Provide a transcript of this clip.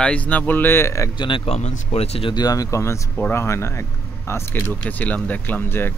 Price না বললে একজনে কমেন্টস পড়েছে, যদিও আমি কমেন্টস পড়া হয় না, আজকে ঢুকেছিলাম, দেখলাম যে।